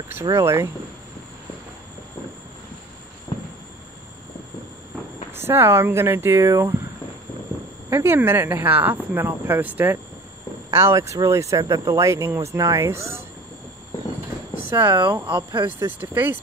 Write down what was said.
Really. So I'm going to do maybe a minute and a half and then I'll post it. Alex really said that the lightning was nice. So I'll post this to Facebook.